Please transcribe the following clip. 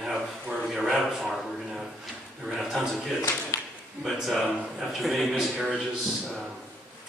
Have, we're going to be a rabbit farm. We're gonna have tons of kids. But after many miscarriages,